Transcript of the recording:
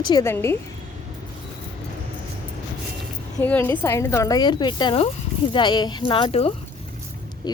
చేదండి. ఇదిగోండి సైడ్ దొండగేరు పెట్టాను. ఇది నాటు.